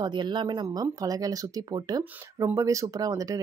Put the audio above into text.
அது எல்லாமே நம்ம பலகையில் சுற்றி போட்டு ரொம்பவே சூப்பராக வந்துட்டு.